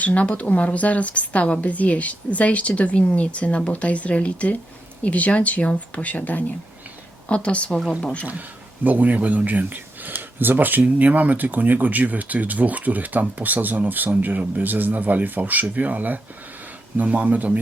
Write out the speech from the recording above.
Że Nabot umarł, zaraz wstała, by zejść do winnicy Nabota Izraelity i wziąć ją w posiadanie. Oto słowo Boże. Bogu niech będą dzięki. Zobaczcie, nie mamy tylko niegodziwych tych dwóch, których tam posadzono w sądzie, żeby zeznawali fałszywie, ale no mamy to.